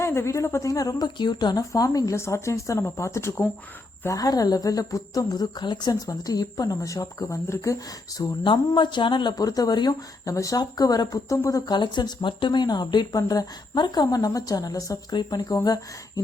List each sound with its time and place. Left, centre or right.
0.0 s speech: left
1.7 s speech: left
2.1 s speech: left
4.1 s speech: left
5.9 s speech: left
8.4 s speech: left
9.3 s speech: left
10.2 s speech: left
10.6 s speech: left
11.3 s speech: left
11.6 s speech: left
15.1 s speech: left
15.6 s speech: left